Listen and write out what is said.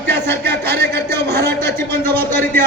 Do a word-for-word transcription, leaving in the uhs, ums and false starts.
सारख्या कार्यकर्त्या महाराष्ट्राची पण जबाबदारी द्या.